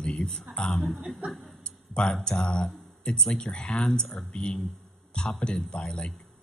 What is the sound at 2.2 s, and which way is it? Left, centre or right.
Speech, left.